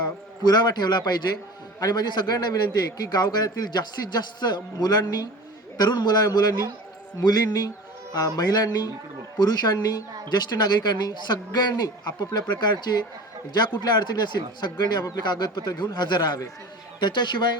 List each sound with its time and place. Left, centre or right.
0.0 s a man's voice: left
1.8 s a man's voice: left
7.3 s a man's voice: left